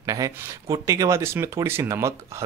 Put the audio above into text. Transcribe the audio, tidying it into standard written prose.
है। कूटने के बाद इसमें थोड़ी सी नमक,